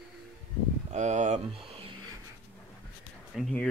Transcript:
And here.